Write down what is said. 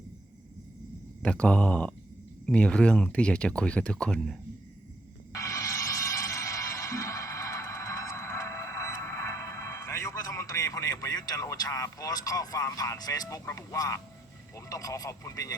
แต่ก็ มีเรื่องที่อยากจะคุยกับทุกคน นายกรัฐมนตรีพลเอกประยุทธ์จันทร์โอชาโพสต์ข้อความผ่าน Facebook ระบุว่า ผมต้องขอขอบคุณเป็นอย่าง